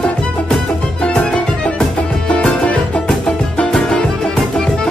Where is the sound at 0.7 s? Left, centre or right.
Left.